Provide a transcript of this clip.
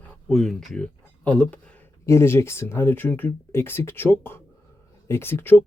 Oyuncuyu alıp geleceksin. Hani çünkü eksik çok. Eksik çok.